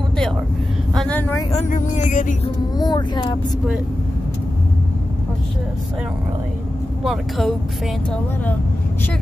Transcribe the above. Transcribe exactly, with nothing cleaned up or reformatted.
What they are. And then right under me, I got even more caps, but what's this? I don't really. A lot of Coke, Fanta, a lot of sugar.